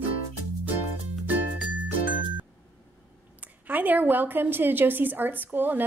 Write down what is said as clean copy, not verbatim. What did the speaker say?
Hi there, welcome to Josie's Art School,